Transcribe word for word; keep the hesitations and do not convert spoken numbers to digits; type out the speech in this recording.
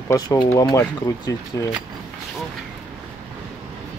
Пошел ломать, крутить.